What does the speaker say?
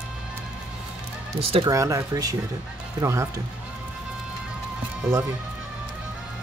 You stick around, I appreciate it. You don't have to. I love you.